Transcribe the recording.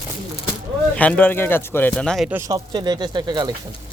হ্যান্ডওয়ার্কের কাজ করে এটা না, এটা সবচেয়ে লেটেস্ট একটা কালেকশন।